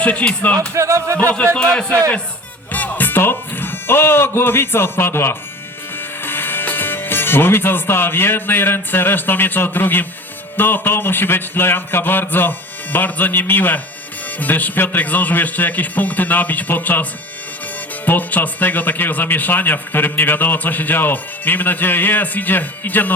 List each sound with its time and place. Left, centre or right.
0.0 s speech: left
0.7 s speech: right
1.5 s a man's voice: centre
2.7 s speech: left